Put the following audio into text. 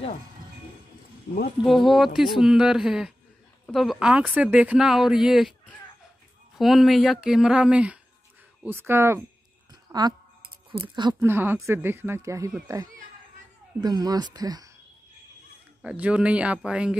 बहुत ही सुंदर है, मतलब आँख से देखना और ये फोन में या कैमरा में उसका आँख, खुद का अपना आँख से देखना क्या ही बताए, एकदम मस्त है। जो नहीं आ पाएंगे।